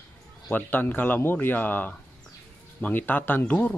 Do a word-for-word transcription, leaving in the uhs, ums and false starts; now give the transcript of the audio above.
Wadtan kalamor ya mangitatandor.